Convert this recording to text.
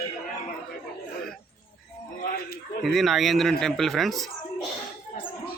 ఇది నాగేంద్రుని temple friends.